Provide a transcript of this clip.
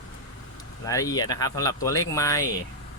รายละเอียดนะครับสำหรับตัวเลขไมล์